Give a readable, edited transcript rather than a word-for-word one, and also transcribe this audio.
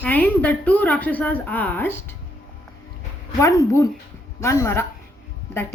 And the two Rakshasas asked one boon, one vara. That